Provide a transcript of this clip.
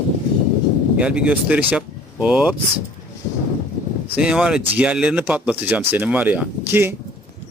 Gel bir gösteriş yap. Hops. Senin var ya ciğerlerini patlatacağım senin var ya. Ki.